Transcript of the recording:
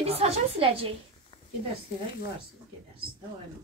Biz haçan siləcəyik? Gedərsin evə, yuvarsın, gedərsin də o.